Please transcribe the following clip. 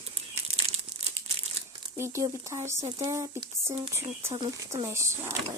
Video biterse de bitsin çünkü tanıttım eşyaları.